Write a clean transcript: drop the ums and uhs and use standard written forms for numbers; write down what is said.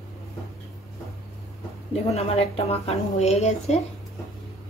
দেখুন আমার একটা মাখানো হয়ে গেছে।